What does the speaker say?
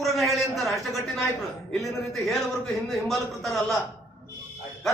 ಹೇಳಿ ಅಂತಾರೆ ಅಷ್ಟು ಗಟ್ಟಿ ನಾಯಕರು. ಇಲ್ಲಿಂದ ನಿಂತು ಹೇಳವರೆಗೂ ಹಿಂದೆ ಹಿಂಬಾಲಕರು ತರ ಅಲ್ಲ.